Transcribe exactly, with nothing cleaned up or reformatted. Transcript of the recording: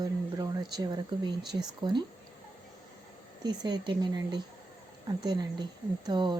Brown వచ్చే వరకు వేయించేసుకొని తీసేయటమేనండి. అంతేనండి. ఎంతో.